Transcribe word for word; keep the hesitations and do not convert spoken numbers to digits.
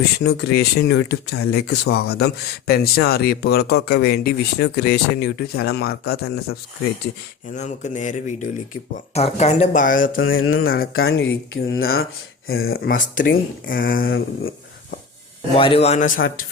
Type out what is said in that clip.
Vishnu creation YouTube ചാനലിലേക്ക് സ്വാഗതം. Pension അറിയിപ്പുകൾക്കൊക്കെ വേണ്ടി വിഷ്ണു creation YouTube channel മറക്കാതെ തന്നെ സബ്സ്ക്രൈബ് ചെയ്യുക. എന്നാൽ നമുക്ക് നേരെ വീഡിയോയിലേക്ക് പോകാം. സർക്കാരിന്റെ ഭാഗത്ത് നിന്ന് നടക്കാനിരിക്കുന്ന മസ്റ്ററിങ്, വരുമാന സർട്ടിഫിക്കറ്റ്.